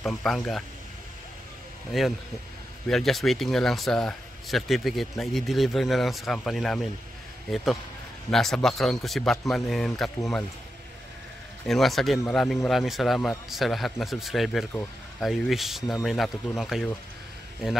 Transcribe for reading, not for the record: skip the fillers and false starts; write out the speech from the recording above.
Pampanga. Ayun, we are just waiting na lang sa certificate na i-deliver na lang sa company namin. Ito, nasa background ko si Batman and Catwoman. And once again, maraming maraming salamat sa lahat ng subscriber ko. I wish na may natutunan kayo. And